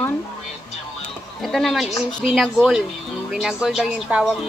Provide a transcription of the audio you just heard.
Ito naman is binagol. Binagol daw yung tawag.